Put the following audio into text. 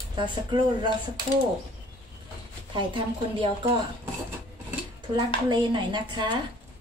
รอสักครู่รอสักครู่ ถ่ายทำคนเดียวก็ ทุลักทุเลหน่อยนะคะ